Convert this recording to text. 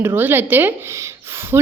రోజులు అయితే.